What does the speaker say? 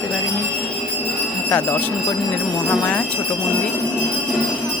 পারিনি, তা দর্শন করে নিলেন মহামায়া ছোট মন্দির।